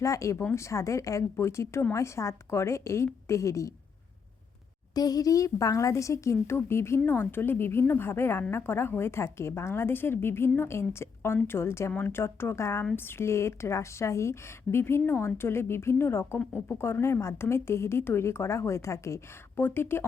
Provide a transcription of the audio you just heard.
এবং স্বাদের এক বৈচিত্র্যময় স্বাদ করে এই তেহেরি। তেহরি বাংলাদেশে কিন্তু বিভিন্ন অঞ্চলে বিভিন্নভাবে রান্না করা হয়ে থাকে। বাংলাদেশের বিভিন্ন অঞ্চল যেমন চট্টগ্রাম, সিলেট, রাজশাহী বিভিন্ন অঞ্চলে বিভিন্ন রকম উপকরণের মাধ্যমে তেহরি তৈরি করা হয়ে থাকে। প্রতিটি।